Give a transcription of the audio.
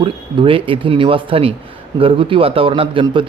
धुळे येथील निवासस्थानी घरगुती वातावरणात गणपती.